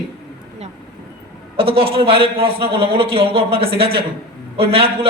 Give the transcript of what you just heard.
না। এত কষ্ট করে বাইরে পড়াশোনা করলাম, ওগুলো কি অঙ্ক আপনাকে শেখাচ্ছে এখন? ওই ম্যাথগুলো।